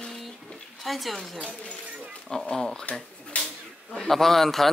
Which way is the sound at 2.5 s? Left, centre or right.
Centre.